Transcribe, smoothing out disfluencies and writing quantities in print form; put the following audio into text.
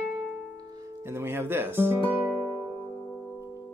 And then we have this.